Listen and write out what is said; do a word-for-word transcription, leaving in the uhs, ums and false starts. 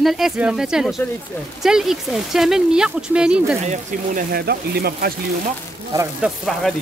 ال S مثلا حتى ال XL ثمنمية وثمانين درهم. يا أختي منى، هذا اللي ما بقاش اليوم راه غدا الصباح غادي.